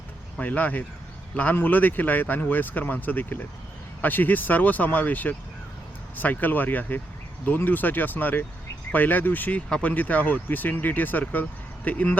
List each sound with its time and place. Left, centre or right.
0.3 s speech: centre